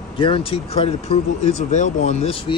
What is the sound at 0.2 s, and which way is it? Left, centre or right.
Speech, left.